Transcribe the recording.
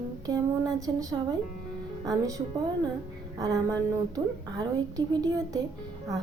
কেমন আছেন সবাই? আমি সুপর্ণা, আর আমার নতুন আরও একটি ভিডিওতে।